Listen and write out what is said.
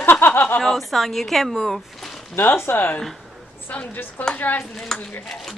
No, Sung, you can't move. No, Sung. Sung, just close your eyes and then move your head.